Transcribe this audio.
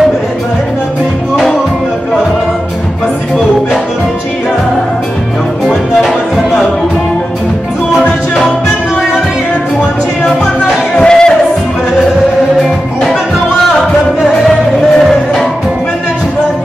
Taenda mbinguni kaka, pasipo upendo ni njia ya kuenda kwa sababu. Tuoneshe upendo yaliyetuachia Bwana Yesu, upendo wa agape, upende jirani.